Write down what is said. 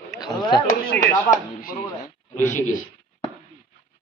खालचा. ऋषिकेश.